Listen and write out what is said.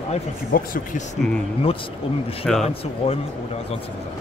Einfach die Boxio-Kisten nutzt, um Geschirr einzuräumen oder sonstige Sachen.